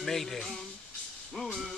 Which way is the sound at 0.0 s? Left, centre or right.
Centre.